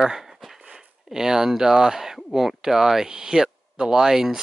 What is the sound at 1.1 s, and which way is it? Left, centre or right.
Speech, centre.